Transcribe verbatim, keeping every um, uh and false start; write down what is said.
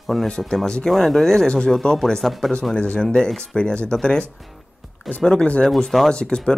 Con nuestro tema. Así que bueno, entonces eso ha sido todo por esta personalización de Xperia Z tres. Espero que les haya gustado, así que espero